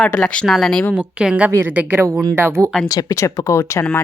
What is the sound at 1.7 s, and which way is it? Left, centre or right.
Speech, right.